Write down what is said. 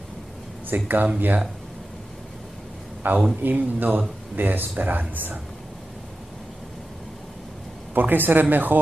Se cambia a un himno de esperanza. ¿Por qué será mejor?